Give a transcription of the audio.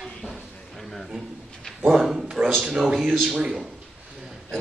Amen. One, for us to know He is real. And